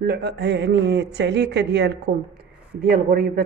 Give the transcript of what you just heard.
يعني التعليكه ديالكم ديال غريبة.